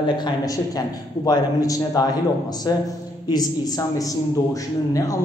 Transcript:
Kaynaşırken bu bayramın içine dahil olması, biz İsa Mesih'in doğuşunun ne